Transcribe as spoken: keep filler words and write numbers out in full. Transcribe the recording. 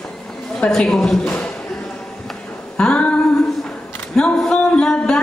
Pas très compliqué. Un enfant de la